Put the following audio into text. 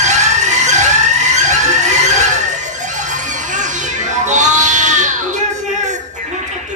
ତୁମେ।